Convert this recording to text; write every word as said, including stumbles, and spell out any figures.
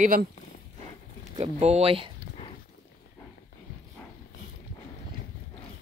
Leave him. Good boy.